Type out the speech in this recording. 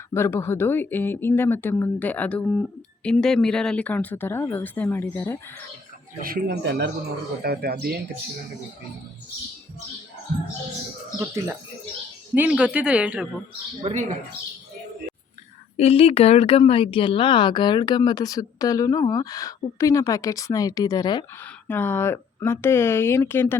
ಬರಬಹುದು. ಹಿಂದೆ ಮತ್ತು ಮುಂದೆ, ಅದು ಹಿಂದೆ ಮಿರರಲ್ಲಿ ಕಾಣಿಸೋ ಥರ ವ್ಯವಸ್ಥೆ ಮಾಡಿದ್ದಾರೆ. ತ್ರಿಶೂಲ್ ಅಂತ ಎಲ್ಲರಿಗೂ ನೋಡಿ ಗೊತ್ತಾಗುತ್ತೆ. ಅದೇನು ತ್ರಿಶೂಲ್ ಅಂತ ಗೊತ್ತಿಲ್ಲ. ಗೊತ್ತಿಲ್ಲ. ನೀನು ಗೊತ್ತಿದ್ರೆ ಹೇಳ್ರಬು. ಬರ್ರಿ ಈಗ. ಇಲ್ಲಿ ಗರುಡಗಂಬ ಇದೆಯಲ್ಲ, ಆ ಗರುಡಗಂಬದ ಸುತ್ತಲೂ ಉಪ್ಪಿನ ಪ್ಯಾಕೆಟ್ಸ್ನ ಇಟ್ಟಿದ್ದಾರೆ. ಮತ್ತು ಏನಕ್ಕೆ ಅಂತ.